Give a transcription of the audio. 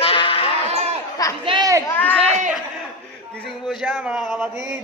Gising! Gising! Gising po siya, mga kapatid.